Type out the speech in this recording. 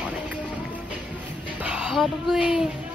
Probably.